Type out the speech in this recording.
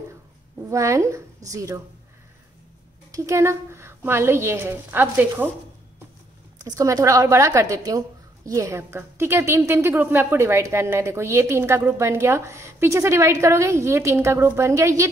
1 0, ठीक है ना। मान लो ये है। अब देखो इसको मैं थोड़ा और बड़ा कर देती हूँ, ये है आपका, ठीक है। 3 3 के ग्रुप में आपको डिवाइड करना है। देखो ये 3 का ग्रुप बन गया, पीछे से डिवाइड करोगे ये 3 का ग्रुप बन गया, ये।